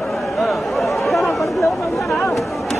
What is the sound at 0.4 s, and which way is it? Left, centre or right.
Chatter, centre.